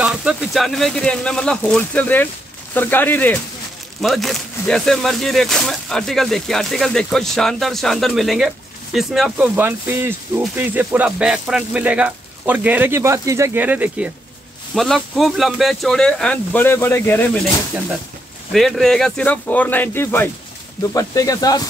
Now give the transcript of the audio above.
495 की रेंज में, मतलब होलसेल रेट, सरकारी रेट, मतलब जैसे मर्जी रेट में। आर्टिकल देखिए, आर्टिकल देखो, शानदार शानदार मिलेंगे। इसमें आपको 1 पीस, 2 पीस, ये पूरा बैक फ्रंट मिलेगा। और घेरे की बात की जाए, घेरे देखिए, मतलब खूब लंबे चौड़े एंड बड़े बड़े घेरे मिलेंगे इसके अंदर। रेट रहेगा सिर्फ 495 दुपट्टे के साथ।